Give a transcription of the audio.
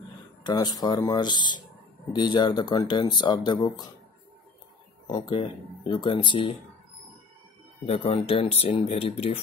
Transformers. These are the contents of the book. Okay, you can see the contents in very brief.